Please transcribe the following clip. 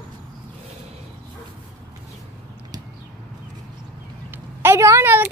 Adriana, look.